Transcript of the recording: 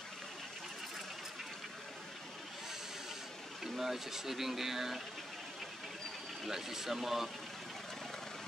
Tima just sitting there. Like see some more.